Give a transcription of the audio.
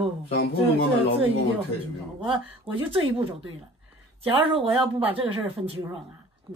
上普通这一定要分清楚。我就这一步走对了。假如说我要不把这个事儿分清楚啊。